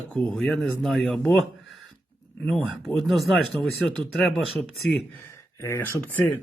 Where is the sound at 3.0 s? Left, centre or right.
Centre.